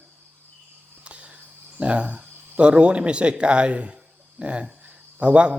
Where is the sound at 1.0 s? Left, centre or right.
Right.